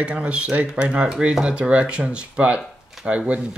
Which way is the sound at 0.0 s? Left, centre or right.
Centre.